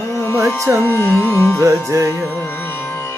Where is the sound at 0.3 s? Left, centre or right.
Right.